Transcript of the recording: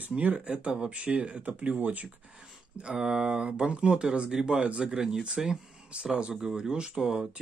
Мир — это вообще это плевочек. Банкноты разгребают за границей. Сразу говорю, что те